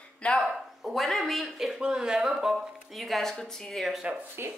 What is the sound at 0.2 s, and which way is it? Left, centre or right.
Speech, left.